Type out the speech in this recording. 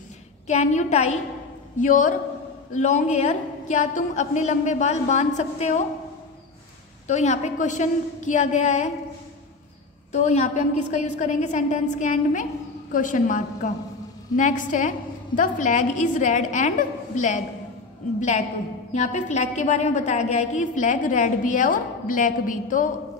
Can you tie your long hair, क्या तुम अपने लंबे बाल बांध सकते हो? तो यहाँ पे क्वेश्चन किया गया है, तो यहाँ पे हम किसका यूज़ करेंगे सेंटेंस के एंड में? क्वेश्चन मार्क का। नेक्स्ट है the flag is red and black. यहाँ पे फ्लैग के बारे में बताया गया है कि फ्लैग रेड भी है और ब्लैक भी, तो।